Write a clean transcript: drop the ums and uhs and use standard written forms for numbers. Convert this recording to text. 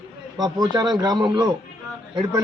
మా పోచారం గ్రామంలో ఎడపల్లి.